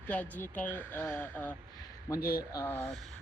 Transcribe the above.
त्या जे काय म्हणजे.